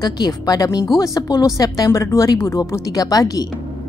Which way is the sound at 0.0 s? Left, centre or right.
Left.